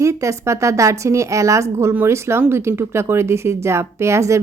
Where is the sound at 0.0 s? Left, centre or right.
Right.